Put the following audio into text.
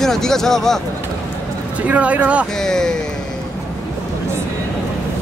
준아, 네가 잡아봐. 일어나, 일어나. 오케이.